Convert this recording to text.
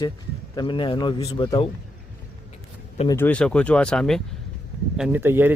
તમને એનો વ્યૂઝ બતાવું. તમે જોઈ શકો છો, આ સામે એમની તૈયારી.